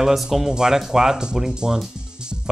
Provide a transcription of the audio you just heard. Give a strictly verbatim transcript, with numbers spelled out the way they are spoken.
Elas como vara quatro por enquanto.